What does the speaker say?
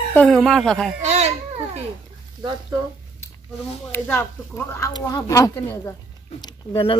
তো মাছ খায়। এই খুকি দত্ত, এই যা। নিয়ে যা।